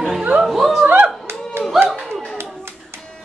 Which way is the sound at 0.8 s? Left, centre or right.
Right.